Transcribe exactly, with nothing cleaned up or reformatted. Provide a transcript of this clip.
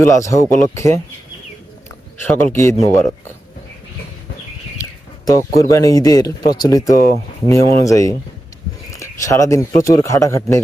ঈদুল আজহা উপলক্ষে সকলকে ঈদ মোবারক। তো কোরবানি ঈদের প্রচলিত নিয়ম অনুযায়ী সারাদিন প্রচুর খাটাখাটনির।